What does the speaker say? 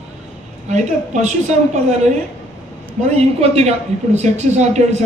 అయితే పశు సంపదని మనం ఇంకొద్దిగా ఇప్పుడు సెక్స్ సార్టెడ్.